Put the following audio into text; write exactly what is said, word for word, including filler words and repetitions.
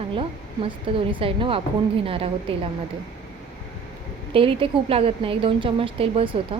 चांगलं मस्त दोन्ही साईडनं वाफवून घेणार आहोत तेलामध्ये. तेल इथे खूप लागत नाही, एक दोन चम्मच तेल बस होतं.